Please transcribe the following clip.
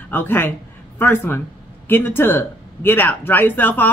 Okay, first one, get in the tub, get out, dry yourself off.